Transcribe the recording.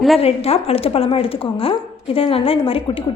நல்லா ரெட்டாக பழுத்த பழமாக எடுத்துக்கோங்க. இதை நல்லா இந்த மாதிரி குட்டி குட்டி.